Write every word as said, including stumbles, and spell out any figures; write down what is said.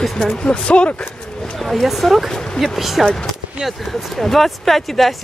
На сорок. А я сорок? Я п'ятдесят. Ні, тут двадцять п'ять. двадцять п'ять і десять.